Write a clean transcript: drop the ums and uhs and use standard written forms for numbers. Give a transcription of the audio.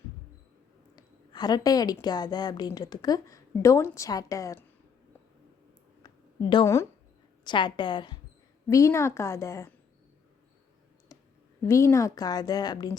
அரட்டை அடிக்காத அப்படின்றதுக்கு don't chatter. Don't chatter. வீணாக்காத. வீணாக்காத அப்படின்னு.